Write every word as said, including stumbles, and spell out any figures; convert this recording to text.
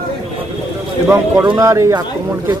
এবং করোনার এই আক্রমণকে।